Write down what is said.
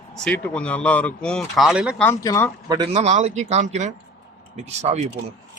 சீட்டு கொஞ்சம் நல்லா இருக்கும். காலையில் காமிக்கலாம், பட் இருந்தால் நாளைக்கு காமிக்கிறேன். இன்னைக்கு சாவியை போடுவோம்.